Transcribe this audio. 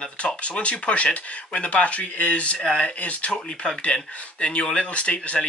At the top. So once you push it, when the battery is totally plugged in, then your little status LED